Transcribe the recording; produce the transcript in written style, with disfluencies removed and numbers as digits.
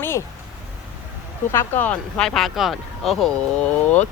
นี่ ทูครับก่อนไหว้พระก่อน โอ้โห